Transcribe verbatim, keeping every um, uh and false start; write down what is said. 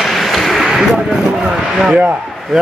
We gotta get going now. Yeah.